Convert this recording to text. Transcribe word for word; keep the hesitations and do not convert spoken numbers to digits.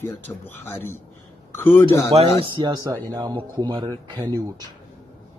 Ta Buhari. Ko da bayan siyasa, ina makomar Kannywood?